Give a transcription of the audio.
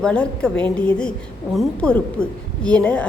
வளர்க்க வேண்டியது உன் பொறுப்பு என.